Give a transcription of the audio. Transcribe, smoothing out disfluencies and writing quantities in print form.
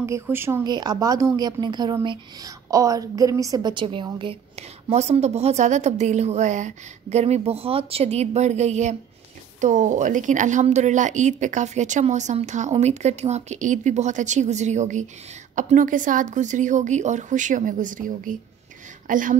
होंगे, खुश होंगे, आबाद होंगे अपने घरों में और गर्मी से बचे हुए होंगे। मौसम तो बहुत ज़्यादा तब्दील हो गया है, गर्मी बहुत शदीद बढ़ गई है तो, लेकिन अल्हम्दुलिल्लाह ईद पे काफ़ी अच्छा मौसम था। उम्मीद करती हूँ आपकी ईद भी बहुत अच्छी गुजरी होगी, अपनों के साथ गुजरी होगी और खुशियों में गुजरी होगी। अल्हम्दुलिल्लाह।